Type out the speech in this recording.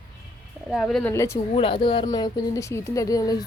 രാവിലെ നല്ല ചൂടാണ്, അത് കാരണം കുഞ്ഞിന്റെ ഷീറ്റിന്റെ അടിയിൽ നല്ല.